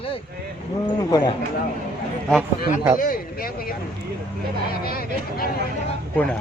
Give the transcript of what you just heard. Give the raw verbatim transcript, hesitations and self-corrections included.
อืมคนน่ะ เอาขอบคุณครับ คุณน่ะ